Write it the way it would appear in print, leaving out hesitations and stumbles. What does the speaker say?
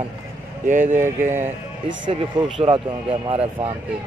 ये देखें, इससे भी खूबसूरत होंगे हमारे फार्म पे।